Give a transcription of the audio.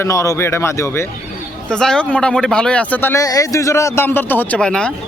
নর হবে, এটা মাদি হবে। তো যাই হোক, মোটামুটি ভালোই আছে। তাহলে এই দুই জোড়া দাম দর তো হচ্ছে ভাই না?